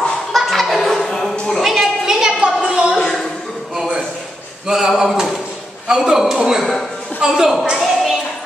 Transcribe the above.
M pa ka di nou. Men nèg kòb nou an. Ah wè. Non, Aouto. Aouto, mwen. Aouto. Ale ben.